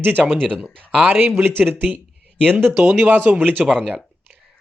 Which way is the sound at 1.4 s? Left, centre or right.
Right.